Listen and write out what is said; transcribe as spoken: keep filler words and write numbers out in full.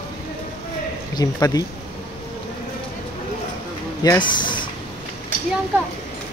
রিম্পাদি, yes. Priyanka.